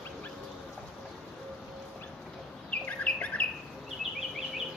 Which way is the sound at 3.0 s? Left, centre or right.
Left.